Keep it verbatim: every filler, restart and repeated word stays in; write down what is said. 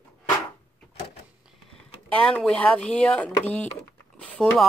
And we have here the full